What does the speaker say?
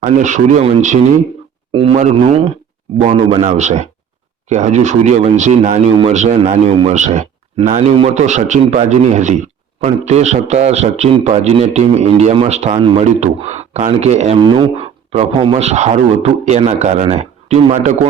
અને સૂર્યવંશીની ઉંમરનું બહાનું બનાવશે કે હજુ સૂર્યવંશી નાની ઉંમર છે, નાની ઉંમર છે. નાની ઉંમર તો સચિન પાજીની હતી, પણ તે છતાં સચિન પાજીને ટીમ ઇન્ડિયામાં સ્થાન મળ્યું હતું, કારણ કે એમનું પરફોર્મન્સ સારું હતું એના કારણે. ટીમ માટે કોણ?